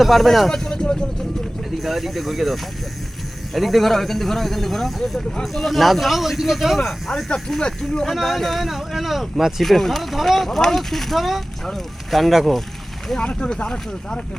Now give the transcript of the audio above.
পারবে না। এদিক দাও, এদিক দিয়ে ঘুরিয়ে দাও, এদিক দিয়ে ঘোরাও, এখান দিয়ে ঘোরাও, এখান দিয়ে ঘোরাও। না। মা ছিপে টান রাখো।